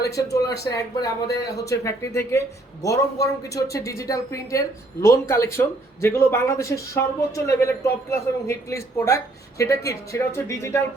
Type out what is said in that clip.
Collection চলে আসছে একবারে আমাদের হচ্ছে ফ্যাক্টরি থেকে। গরম গরম কিছু হচ্ছে ডিজিটাল প্রিন্টের লোন কালেকশন, যেগুলো বাংলাদেশের সর্বোচ্চ লেভেলের টপ ক্লাস এবং hit list product. সেটা কি? সেটা হচ্ছে ডিজিটাল।